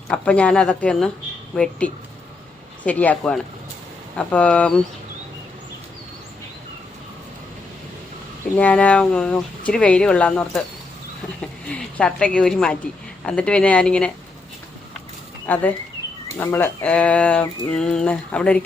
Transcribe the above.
അപ്പം ഞാനതൊക്കെ ഒന്ന് വെട്ടി ശരിയാക്കുവാണ്. അപ്പോൾ പിന്നെ ഞാൻ ഇച്ചിരി വെയിൽ കൊള്ളാമെന്നോർത്ത് ഷർട്ടൊക്കെ ഊരി മാറ്റി. എന്നിട്ട് പിന്നെ ഞാനിങ്ങനെ അത് നമ്മൾ അവിടെ ഒരു.